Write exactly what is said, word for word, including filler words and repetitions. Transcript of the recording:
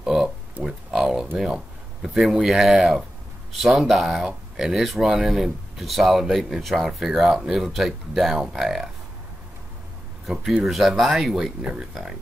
Up with all of them. But then we have Sundial, and it's running and consolidating and trying to figure out, and it'll take the down path. Computers evaluating everything.